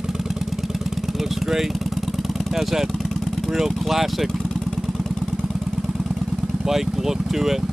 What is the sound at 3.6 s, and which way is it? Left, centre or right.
Speech, centre.